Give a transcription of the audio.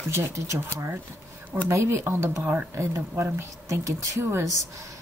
Rejected your heart. Or maybe on the part, and what I'm thinking too is,